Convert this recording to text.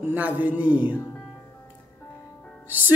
avenir.